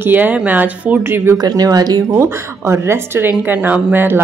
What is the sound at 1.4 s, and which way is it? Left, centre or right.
Speech, right.